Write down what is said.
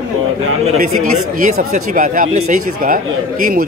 ध्यान में रखते हुए बेसिकली ये सबसे अच्छी बात है, आपने सही चीज़ कहा कि मुझे।